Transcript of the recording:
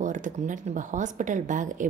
போகிறதுக்கு முன்னாடி நம்ம ஹாஸ்பிட்டல் பேக்.